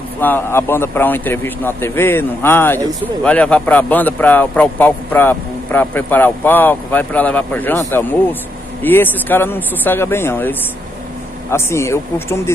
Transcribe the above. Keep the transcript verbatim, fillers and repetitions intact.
a, a banda para uma entrevista na T V, no rádio, É isso mesmo. Vai levar para a banda, para o palco, para preparar o palco, vai para levar para janta, almoço. E esses caras não sossegam bem não. Eles, assim, eu costumo dizer.